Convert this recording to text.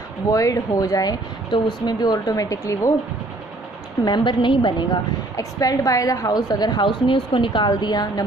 Void हो जाए तो उसमें भी ऑटोमेटिकली वो मेंबर नहीं बनेगा। Expelled by the house, अगर हाउस ने उसको निकाल दिया।